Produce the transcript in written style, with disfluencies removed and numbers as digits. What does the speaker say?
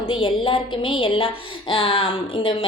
வந்து எல்லாருக்குமே எல்லா இந்த.